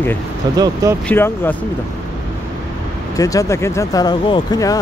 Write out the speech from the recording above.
게 더더욱 더 필요한 것 같습니다. 괜찮다 괜찮다라고 그냥.